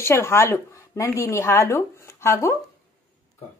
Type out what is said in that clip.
Special ಹಾಲು, ನಂದಿನಿ ಹಾಲು ಹಾಗೂ.